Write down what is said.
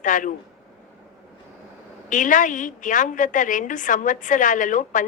ఇలా ఈ గ్యాంగ్ గత 2 సంవత్సరాలలో.